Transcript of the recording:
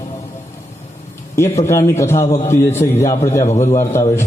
એ પ્રકારની કથા ભક્તિ જે છે કે જે આપણે ત્યાં ભગવદ વાર્તા.